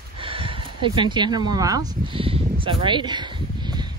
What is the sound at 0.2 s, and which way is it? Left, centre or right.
Speech, centre.